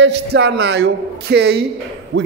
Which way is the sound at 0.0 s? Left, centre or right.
Right.